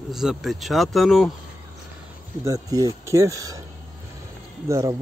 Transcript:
Запечатано, да ти е кеф да работиш.